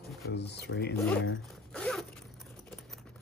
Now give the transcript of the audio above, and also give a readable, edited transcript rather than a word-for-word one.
It goes right in there.